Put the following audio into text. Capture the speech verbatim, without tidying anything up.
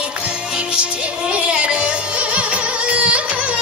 生きてる。